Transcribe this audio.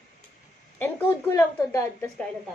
Encode ko lang to, Dad. Tapos kain na tayo.